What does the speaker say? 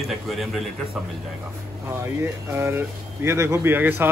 Aquarium related सब मिल जाएगा। हाँ ये, और ये देखो भैया के साथ।